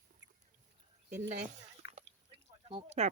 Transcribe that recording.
เป็นไง แซ่บ